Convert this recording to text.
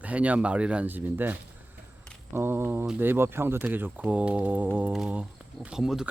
해녀 마을이라는 집인데 네이버 평도 되게 좋고 건물도.